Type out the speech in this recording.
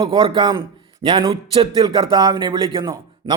ഓർക്കാം, ഞാൻ ഉച്ചത്തിൽ കർത്താവിനെ വിളിക്കുന്നു.